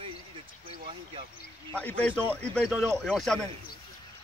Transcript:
啊，一杯多，一杯多就由下面。